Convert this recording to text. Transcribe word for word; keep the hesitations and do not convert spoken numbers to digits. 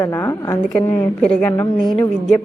అందుకని నేను పెరుగన్నం, నేను విద్య.